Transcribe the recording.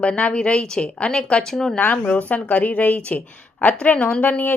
બનાવી રહી છે અને કચ્છનું નામ રોશન કરી રહી છે. અત્રે નોંધનીય.